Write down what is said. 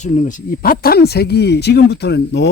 수 있는 것이 이 바탕색이 지금부터는.